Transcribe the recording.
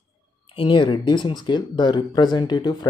In a reducing scale, the representative